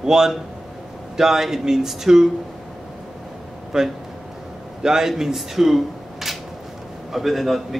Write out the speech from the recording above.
One, di, it means two. Right? Di, it means two. I better not mix.